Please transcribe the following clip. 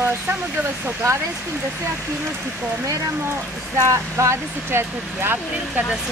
Samo da vas obavestim da sve aktivnosti pomeramo za 24. april, kada se